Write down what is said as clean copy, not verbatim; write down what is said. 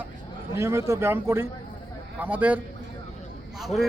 নিয়মিত ব্যায়াম করি, আমাদের শরীর।